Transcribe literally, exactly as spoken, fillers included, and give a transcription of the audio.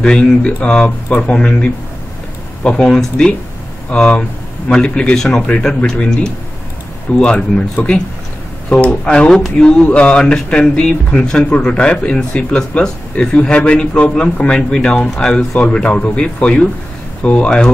Doing the, uh, performing the performs the uh, multiplication operator between the two arguments. Okay, so I hope you uh, understand the function prototype in C plus plus. If you have any problem, comment me down, I will solve it out, okay, for you. So I hope.